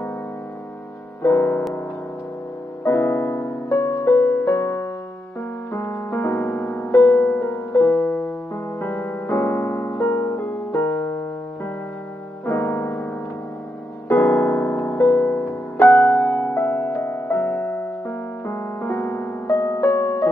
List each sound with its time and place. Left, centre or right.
1.2 s music: left
2.8 s music: left
6.9 s music: left
7.2 s music: left
7.5 s music: left
8.0 s music: left
15.0 s music: left